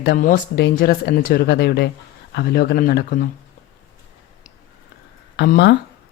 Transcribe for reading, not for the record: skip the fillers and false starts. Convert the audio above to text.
The most dangerous എന്ന ചെറുകഥയുടെ അവലോകനം നടക്കുന്നു. അമ്മ.